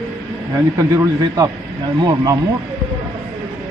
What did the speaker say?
يعني كنديروا les étapes يعني مور مع مور.